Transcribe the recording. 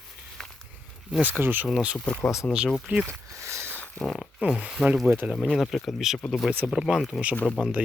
Не скажу, що вона супер класна на живопліт. Ну, на любителя. Мені, наприклад, більше подобається Брабант, тому що Брабант дає.